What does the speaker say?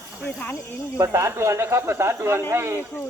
ที่ฐานอินอยู่ ประสานด่วนนะครับ ประสานด่วนให้ ครู